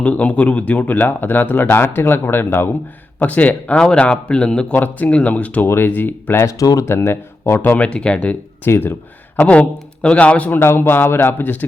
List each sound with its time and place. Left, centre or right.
0.0 s speech: centre
6.4 s speech: left
6.8 s speech: left
7.9 s speech: centre
10.6 s speech: left